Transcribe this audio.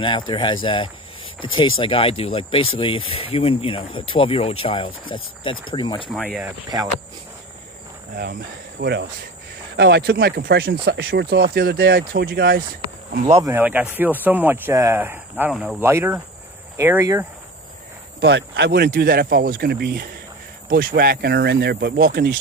Out there has the taste like I do. Like basically, if you and, you know, a 12-year-old child, that's pretty much my palate. What else? Oh, I took my compression shorts off the other day. I told you guys. I'm loving it. Like I feel so much, I don't know, lighter, airier. But I wouldn't do that if I was going to be bushwhacking or in there. But walking these